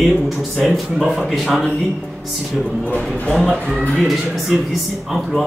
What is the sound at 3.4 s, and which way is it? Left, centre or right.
Speech, centre.